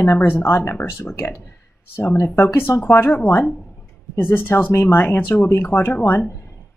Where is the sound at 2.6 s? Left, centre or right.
Left.